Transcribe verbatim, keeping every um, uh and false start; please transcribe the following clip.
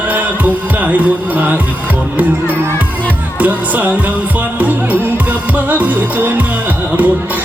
คงได้วนมาอีกคน จะสร้างทางฝันกลับมาเพื่อเจอหน้ามน